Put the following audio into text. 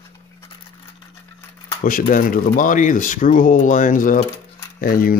Push it down into the body, the screw hole lines up, and you